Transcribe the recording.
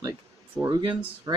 Like 4 Ugins, right?